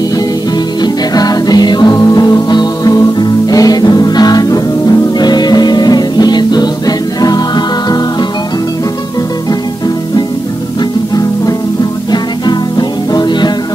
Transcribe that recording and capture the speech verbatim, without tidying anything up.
Cerrar de ojos, en una nube mi Jesús vendrá. Como de.